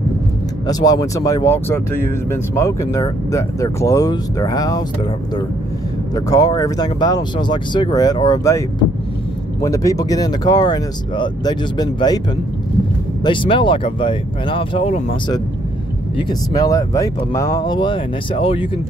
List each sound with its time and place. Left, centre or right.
0.7 s speech: centre
6.1 s speech: centre
13.2 s speech: left